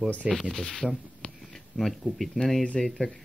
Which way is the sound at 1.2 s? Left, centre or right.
Left.